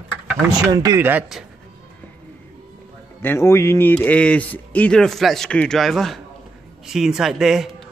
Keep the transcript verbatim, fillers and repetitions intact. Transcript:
Once you undo that, then all you need is either a flat screwdriver, see inside there,